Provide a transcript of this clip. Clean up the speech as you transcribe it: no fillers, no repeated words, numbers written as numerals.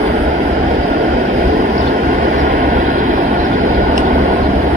(no speech)